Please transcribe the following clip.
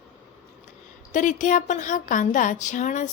तर इथे आपण हा कांदा छान.